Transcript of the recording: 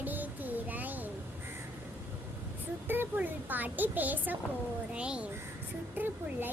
படிக்கிறேன். சுற்றுப்புல் பாட்டி பேச போறேன். சுற்றுப்புள்ளை.